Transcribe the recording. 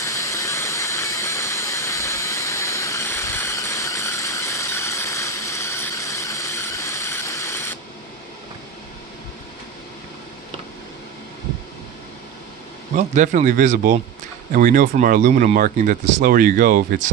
Well, definitely visible, and we know from our aluminum marking that the slower you go, if it's